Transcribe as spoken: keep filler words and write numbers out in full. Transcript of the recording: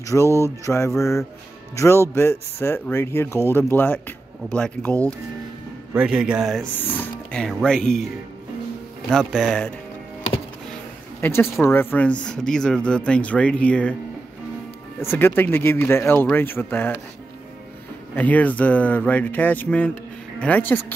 Drill driver, drill bit set right here, gold and black, or black and gold. Right here, guys, and right here. Not bad. And just for reference, these are the things right here. It's a good thing to give you the L wrench with that. And here's the right attachment. And I just